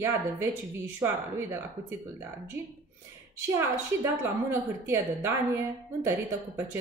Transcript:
Ea de veci viișoara lui de la cuțitul de argint și a și dat la mână hârtie de danie întărită cu pecetă.